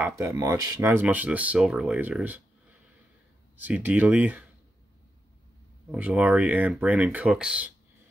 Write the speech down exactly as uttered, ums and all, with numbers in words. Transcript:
That much. Not as much as the silver lasers. See Deedly, Ojulari, and Brandin Cooks.